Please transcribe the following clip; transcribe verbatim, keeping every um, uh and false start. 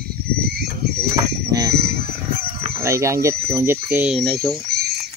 Nè, lấy cái con vít, con vít cái nó xuống.